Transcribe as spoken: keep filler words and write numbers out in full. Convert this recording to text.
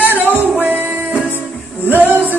Always loves.